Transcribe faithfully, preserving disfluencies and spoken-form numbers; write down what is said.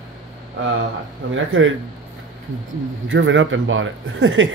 Uh, I mean, I could have driven up and bought it.